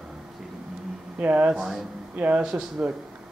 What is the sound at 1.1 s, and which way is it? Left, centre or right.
Speech, right.